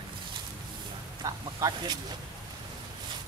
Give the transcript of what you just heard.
ដាក់មកកាច់ទៀត។